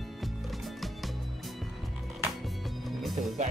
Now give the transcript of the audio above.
Mình thử gãy.